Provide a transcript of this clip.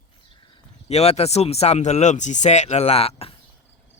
อย่าว่าแต่ซุ่มซ่ำเถอะ เริ่มสิแซะแล้วล่ะ